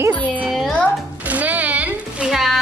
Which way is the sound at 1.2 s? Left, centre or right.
Right.